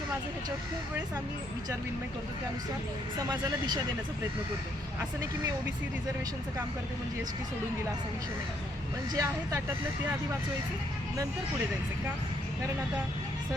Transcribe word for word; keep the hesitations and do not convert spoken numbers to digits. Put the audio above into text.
माझं ह्याच्यावर खूप वेळेस आम्ही विचारविनिमय करतो, त्यानुसार समाजाला दिशा देण्याचा प्रयत्न करतो. असं नाही की मी ओबीसी रिझर्वेशनचं काम करते म्हणजे एस टी सोडून दिला, असा विषय नाही. पण जे आहे ताटातलं ते आधी वाचवायचं, नंतर पुढे जायचं. का? कारण आता सर.